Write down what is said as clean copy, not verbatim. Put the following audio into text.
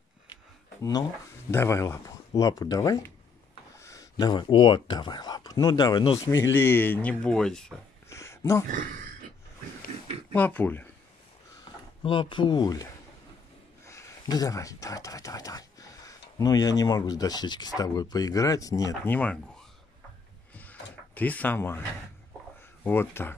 Ну, давай лапу. Лапу давай. Давай. Вот, давай лапу. Ну, давай, ну смелее, не бойся. Ну, лапуля. Лапуля. Да давай, давай, давай, давай, давай. Ну, я не могу с дощечкой с тобой поиграть. Нет, не могу. Ты сама. Вот так.